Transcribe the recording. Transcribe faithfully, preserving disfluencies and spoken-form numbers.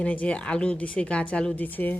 এখানে যে আলু দিছে, গাছ আলু দিছে।